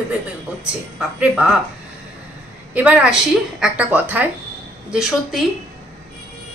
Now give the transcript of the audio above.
করছে, বাপরে বাপ। এবার আসি একটা কথায়, যে সত্যি।